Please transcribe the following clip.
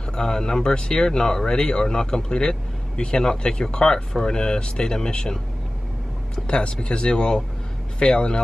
numbers here, not ready or not completed, you cannot take your car for a state emission test because it will fail and.